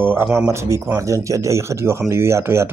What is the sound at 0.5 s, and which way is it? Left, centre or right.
Speech, right.